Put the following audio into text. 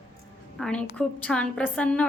आणि खूप छान प्रसन्न.